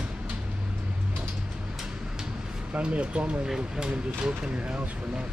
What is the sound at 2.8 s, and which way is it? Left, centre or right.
Speech, right.